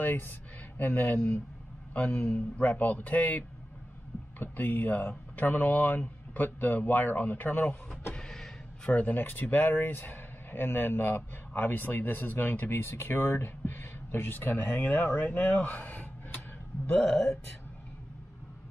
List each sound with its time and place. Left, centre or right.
0.0 s a man's voice: left
8.1 s a sound: centre
8.8 s speech: left